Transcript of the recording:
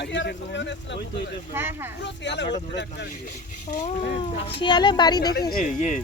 হ্যাঁ হ্যাঁ, ও শিয়ালের বাড়ি দেখে।